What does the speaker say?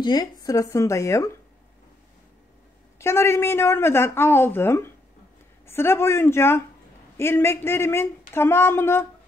Sırasındayım. Kenar ilmeğini örmeden aldım. Sıra boyunca ilmeklerimin tamamını